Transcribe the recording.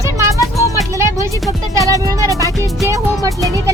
मामाच हो म्हटलेलं आहे, भजी फक्त त्याला मिळणार आहे. बाकी जे हो म्हटले नाही.